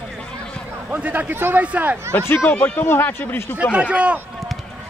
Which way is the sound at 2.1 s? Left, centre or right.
Left.